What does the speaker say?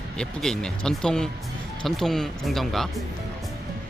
예쁘게 있네. 전통 상점가.